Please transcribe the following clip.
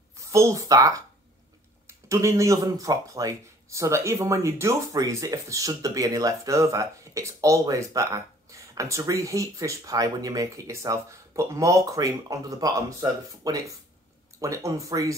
Full fat, done in the oven properly, so that even when you do freeze it, if there should there be any left over, it's always better. And to reheat fish pie when you make it yourself, put more cream onto the bottom so that when it unfreezes.